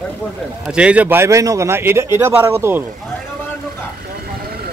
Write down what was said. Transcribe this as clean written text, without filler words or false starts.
আচ্ছা, এই যে বাই বাই নৌকা না, এটা ভাড়া কত পড়বো?